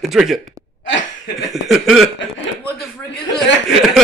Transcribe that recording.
Drink it. What the frick is this?